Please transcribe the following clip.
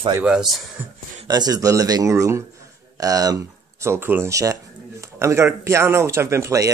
I was. And this is the living room. It's all cool and shit. And we got a piano, which I've been playing.